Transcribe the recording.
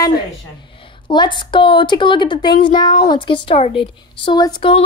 And let's go take a look at the things now. Let's get started. So let's go.